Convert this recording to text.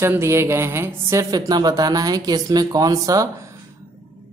दिए गए हैं, सिर्फ इतना बताना है कि इसमें कौन सा।